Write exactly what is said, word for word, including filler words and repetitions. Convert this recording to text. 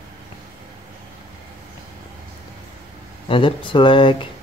And then select.